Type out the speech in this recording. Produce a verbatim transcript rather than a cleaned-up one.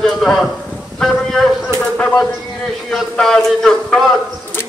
Lor. Dăruiește-le tămăduire și iertare de toți.